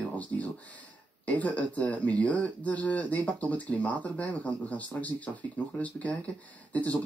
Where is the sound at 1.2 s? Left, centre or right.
Centre.